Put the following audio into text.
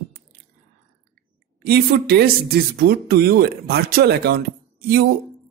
If you trace this boot to your virtual account, you